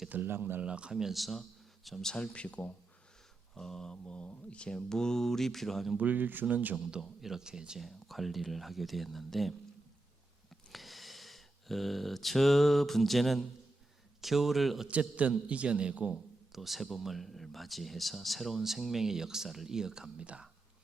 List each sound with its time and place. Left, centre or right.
0.1 s speech: right
0.6 s speech: right; by 2.1 s centre
2.1 s speech: left
3.5 s speech: centre
3.9 s speech: left; by 6.0 s centre
6.0 s speech: right
7.0 s speech: centre
7.8 s speech: centre
14.8 s a man's voice: right
16.1 s speech: centre